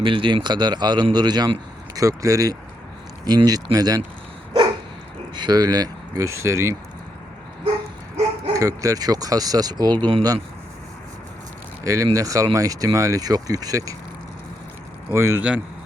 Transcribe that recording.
Bildiğim kadar arındıracağım kökleri incitmeden. Şöyle göstereyim. Kökler çok hassas olduğundan elimde kalma ihtimali çok yüksek. O yüzden.